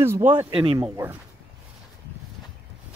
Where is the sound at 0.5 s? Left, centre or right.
Right.